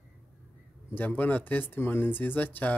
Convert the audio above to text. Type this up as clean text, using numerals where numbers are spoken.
Njya mbona testimony nziza cyane.